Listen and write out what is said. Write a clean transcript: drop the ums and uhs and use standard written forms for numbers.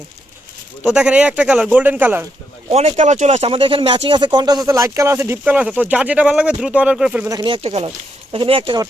তো দেখেন এই একটা colour, golden colour, অনেক কালার চলে আসছে আমাদের এখানে। ম্যাচিং আছে, কন্ট্রাস্ট আছে, লাইট কালার আছে, ডিপ কালার আছে। তো যার যেটা ভালো লাগবে দ্রুত অর্ডার করে ফেলবেন। দেখেন এই একটা কালার, দেখেন এই একটা কালার।